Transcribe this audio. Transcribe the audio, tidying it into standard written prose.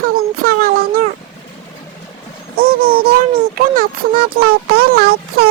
అనుసరించవలెను. ఈ వీడియో మీకు నచ్చినట్లయితే లైక్.